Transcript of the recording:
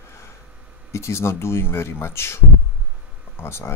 It is not doing very much, as I